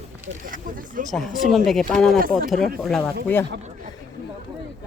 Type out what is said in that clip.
자, 숨은벽에 바나나 보트를 올라왔고요.